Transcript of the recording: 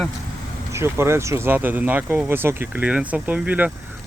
Що перед, що зад одинаково, високий кліренс автомобіля.